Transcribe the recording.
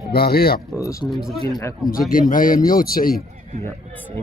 باغية. شنو مزكين معاكم؟ مزكين معايا 190. 190.